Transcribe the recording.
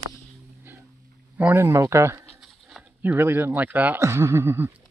Morning, Mocha. You really didn't like that.